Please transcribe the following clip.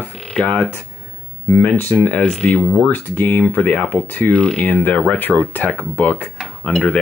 Got mentioned as the worst game for the Apple II in the Retrotech book under the